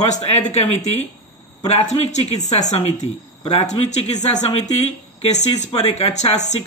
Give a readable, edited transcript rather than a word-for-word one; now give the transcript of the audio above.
First aid committee, प्राथमिक चिकित्सा समिति। प्राथमिक चिकित्सा समिति के शीर्ष पर एक अच्छा।